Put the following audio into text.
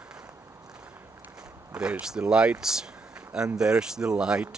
There's the lights and there's the light.